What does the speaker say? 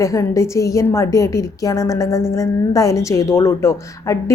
ആഗ്രഹമുണ്ട്, ചെയ്യാൻ മടിയായിട്ട് ഇരിക്കുകയാണെന്നുണ്ടെങ്കിൽ നിങ്ങൾ എന്തായാലും ചെയ്തോളൂ കേട്ടോ.